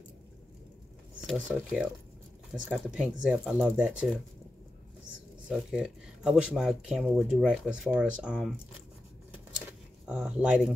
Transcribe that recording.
So, so cute. It's got the pink zip. I love that too. So cute. I wish my camera would do right as far as lighting.